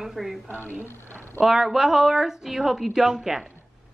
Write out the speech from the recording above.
For your pony. Or what horse do you hope you don't get?